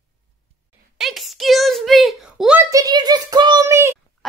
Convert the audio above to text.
Excuse me? What did you just call me?